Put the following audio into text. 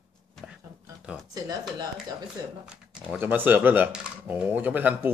ทอด เสร็จแล้วเสร็จแล้วจะเอาไปเสิร์ฟแล้ว อ๋อจะมาเสิร์ฟแล้วเหรอโอ้ยังไม่ทันปรุง